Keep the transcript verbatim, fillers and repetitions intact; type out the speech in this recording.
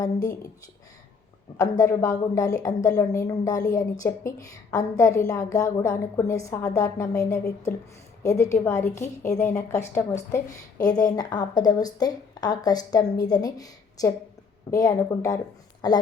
మంది అందరూ బాగుండాలి, అందరిలో నేను ఉండాలి అని చెప్పి అందరిలాగా కూడా అనుకునే సాధారణమైన వ్యక్తులు. ఎదుటి వారికి ఏదైనా కష్టం వస్తే, ఏదైనా ఆపద వస్తే ఆ కష్టం మీదనే చెప్పే అనుకుంటారు. అలా.